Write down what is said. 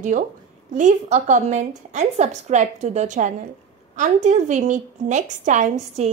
Leave a comment and subscribe to the channel. Until we meet next time, stay